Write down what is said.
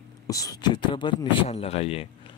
उस क्षेत्र पर निशान लगाइए।